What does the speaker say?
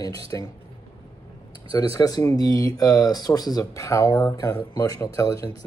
Interesting. So discussing the sources of power, kind of emotional intelligence.